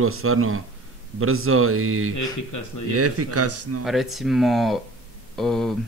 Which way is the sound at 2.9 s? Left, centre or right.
Right.